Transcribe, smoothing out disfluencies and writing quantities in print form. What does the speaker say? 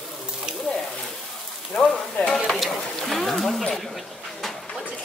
그래.